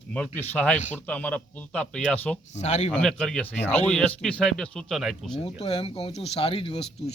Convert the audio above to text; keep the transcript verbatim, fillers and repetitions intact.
મળતી સહાય પૂરતા અમારા પૂરતા પ્રયાસો અમે સારી વાત. કરીએ છીએ. આવું એસપી સાહેબે સૂચન આપ્યું છે. હું તો એમ કહું છું, સારી જ વસ્તુ.